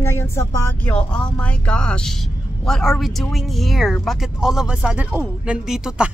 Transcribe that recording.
Ngayon sa Baguio, oh my gosh. What are we doing here? Bakit all of a sudden, oh, nandito tayo.